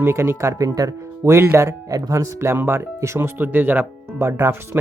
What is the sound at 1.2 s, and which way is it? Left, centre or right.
Speech, right.